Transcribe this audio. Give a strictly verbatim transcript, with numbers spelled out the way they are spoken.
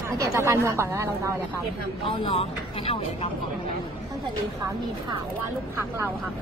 โอเคจะการเมืองก่อนก็ได้เราเราอาชญากรรม เอาเหรองั้นเอาอาชญากรรมก่อนนะ ท่านเสรีคะมีข่าวว่าลูกพรรคเราค่ะ